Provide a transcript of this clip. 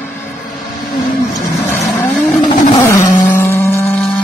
(no speech)